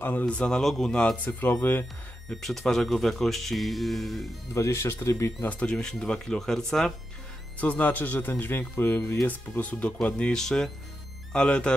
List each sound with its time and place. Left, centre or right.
0.0 s a man's voice: centre
2.2 s speech: centre
4.6 s speech: left
5.4 s a man's voice: centre
7.6 s a man's voice: centre